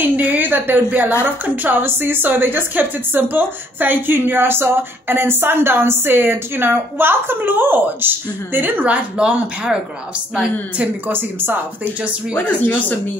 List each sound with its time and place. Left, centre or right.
0.0 s a woman's voice: right; by 10.9 s centre
11.1 s a woman's voice: right
12.4 s speech: left